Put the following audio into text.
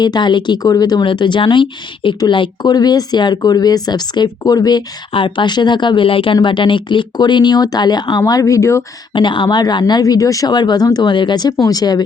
তাহলে কি করবে তোমরা তো জানোই, একটু লাইক করবে, শেয়ার করবে, সাবস্ক্রাইব করবে, আর পাশে থাকা বেল আইকন বাটনে ক্লিক করে নিও, তাহলে আমার ভিডিও মানে আমার রান্নার ভিডিও সবার প্রথম তোমাদের কাছে পৌঁছে যাবে।